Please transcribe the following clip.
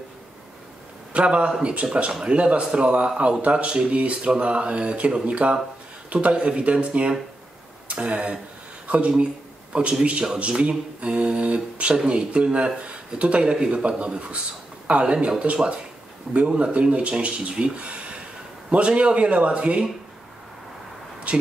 Prawa, nie, przepraszam, lewa strona auta, czyli strona kierownika. Tutaj ewidentnie chodzi mi oczywiście o drzwi przednie i tylne. Tutaj lepiej wypadł nowy Fusso, ale miał też łatwiej. Był na tylnej części drzwi. Może nie o wiele łatwiej, czyli